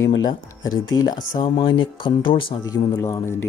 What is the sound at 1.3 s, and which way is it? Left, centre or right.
Speech, centre.